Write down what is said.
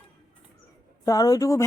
তো আর ওইটুকু।